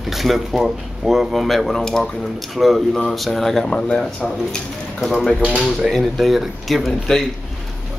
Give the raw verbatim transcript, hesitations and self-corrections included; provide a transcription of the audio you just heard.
The Clipport, wherever I'm at when I'm walking in the club, you know what I'm saying? I got my laptop with me, cause I'm making moves at any day of the given day.